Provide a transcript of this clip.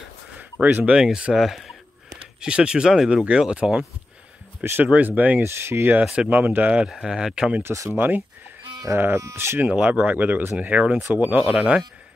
Reason being is, she said she was only a little girl at the time, but she said reason being is she said mum and dad had come into some money. She didn't elaborate whether it was an inheritance or whatnot, I don't know.